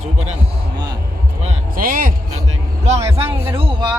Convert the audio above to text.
สูงกว่านั้น มา ว่า เซ่ การแต่ง ลองให้ฟังกันดูว่า